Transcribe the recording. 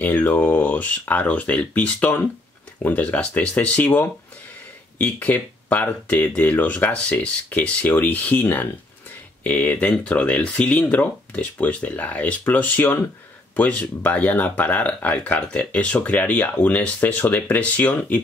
en los aros del pistón, un desgaste excesivo, y que parte de los gases que se originan dentro del cilindro después de la explosión pues vayan a parar al cárter. Eso crearía un exceso de presión y